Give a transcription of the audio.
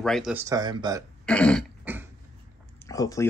Right this time, but hopefully.